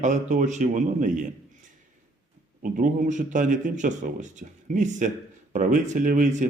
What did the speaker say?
Але того, чим воно не є. У другому читанні тимчасовості. Місце правиці, лівиці.